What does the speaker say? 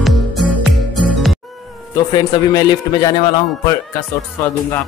तो फ्रेंड्स अभी मैं लिफ्ट में जाने वाला हूँ, ऊपर का शॉट्स थोड़ा दूंगा।